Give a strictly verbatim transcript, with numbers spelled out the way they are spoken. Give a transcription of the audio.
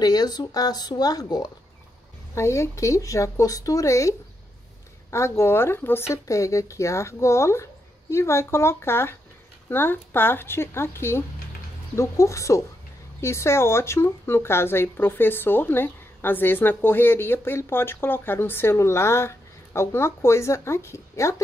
Preso à sua argola. Aí, aqui, já costurei. Agora, você pega aqui a argola e vai colocar na parte aqui do cursor. Isso é ótimo, no caso aí, professor, né? Às vezes, na correria, ele pode colocar um celular, alguma coisa aqui. E até